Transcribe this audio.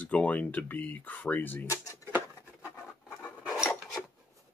Going to be crazy.